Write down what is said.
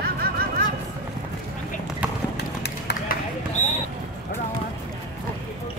Ở đâu anh?